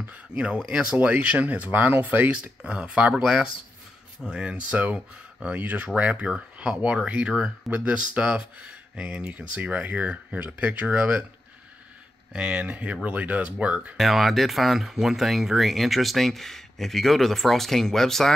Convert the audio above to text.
You know, insulation, it's vinyl faced fiberglass. And so you just wrap your hot water heater with this stuff, and you can see right here, here's a picture of it, and it really does work. Now, I did find one thing very interesting. If you go to the Frost King website,